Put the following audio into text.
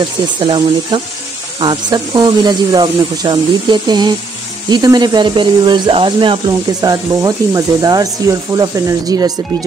से अस्सलाम वालेकुम। आप सबको विलाजी व्लॉग में खुशामदीद कहते हैं। जी तो मेरे प्यारे प्यारे व्यूअर्स, आज मैं आप लोगों के साथ बहुत ही मज़ेदार सी और full of energy recipe.